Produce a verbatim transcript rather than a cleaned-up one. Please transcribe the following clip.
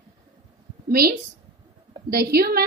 Means the human.